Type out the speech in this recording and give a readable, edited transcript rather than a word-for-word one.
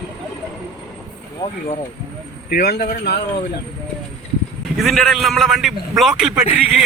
തിരുവനന്തപുരം നാഗർകോവിലാണ്. ഇതിന്റെ ഇടയിൽ നമ്മളെ വണ്ടി ബ്ലോക്കിൽ പെട്ടിരിക്കുകയാണ്.